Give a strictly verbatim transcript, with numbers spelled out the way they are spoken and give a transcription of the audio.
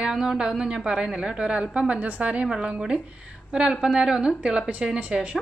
അറിയാവുന്നതുകൊണ്ട് അതൊന്നും ഞാൻ പറയുന്നില്ല കേട്ടോ. ഒരല്പം പഞ്ചസാരയും വെള്ളവും കൂടി ഒരല്പം നേരം ഒന്ന് തിളപ്പിച്ചതിന് ശേഷം.